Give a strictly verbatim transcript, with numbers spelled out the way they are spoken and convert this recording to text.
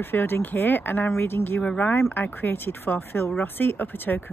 Fielding here, and I'm reading you a rhyme I created for Phil Rossi, Upper Token.